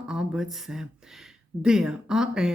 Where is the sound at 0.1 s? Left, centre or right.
Centre.